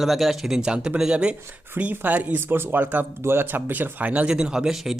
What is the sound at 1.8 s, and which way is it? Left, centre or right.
Speech, right.